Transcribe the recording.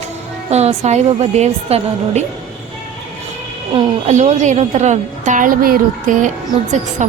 ಸಾಯಿಬಾಬಾ ದೇವಸ್ಥಾನ ನೋಡಿ. ಅಲ್ಲಿ ಹೋದರೆ ಏನೋ ಒಂಥರ ತಾಳ್ಮೆ ಇರುತ್ತೆ, ಮನ್ಸಿಗೆ.